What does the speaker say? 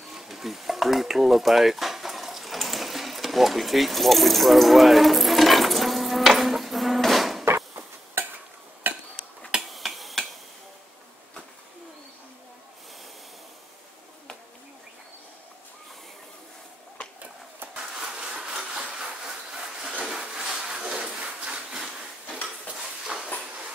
And be brutal about what we keep, what we throw away.